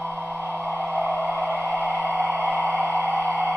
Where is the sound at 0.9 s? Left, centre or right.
Right.